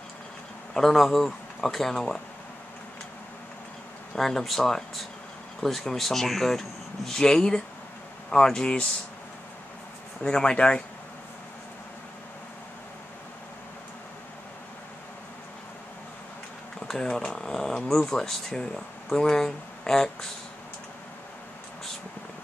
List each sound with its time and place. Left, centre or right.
0.7 s speech: centre
4.1 s speech: centre
10.2 s speech: centre
16.8 s a sound: centre
17.2 s speech: centre